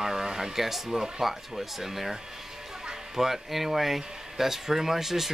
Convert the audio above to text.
I guess a little plot twist in there. But anyway, that's pretty much this.